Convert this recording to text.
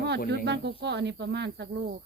ฮอดจุดบ้านกกอกอันนี้ประมาณสักโล